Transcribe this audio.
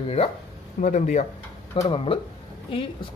വീഴുക. എന്നിട്ട് എന്ത് ചെയ്യുക? എന്നിട്ട് നമ്മൾ ഈ